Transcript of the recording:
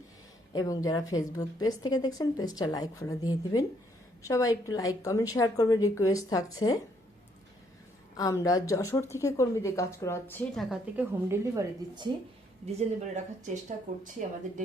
এবং যারা Facebook page থেকে দেখছেন, পেজটা লাইক ফলো দিয়ে দিবেন। সবাই একটু like, comment, share করবেন, রিকোয়েস্ট থাকছে। আমরা যশোর থেকে কর্মীদের কাজ করাচ্ছি, ঢাকা থেকে হোম ডেলিভারি দিচ্ছি, রিজনেবল রাখার চেষ্টা করছি। আমাদের।